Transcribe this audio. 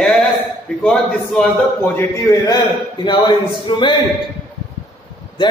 Yes, because this was the positive error in our instrument.